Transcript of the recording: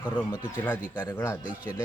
ಮತ್ತು ಜಿಲ್ಲಾಧಿಕಾರಿಗಳ ಅಧ್ಯಕ್ಷತೆಯಲ್ಲಿ.